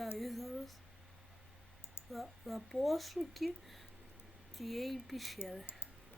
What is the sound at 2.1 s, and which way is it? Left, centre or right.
Speech, centre.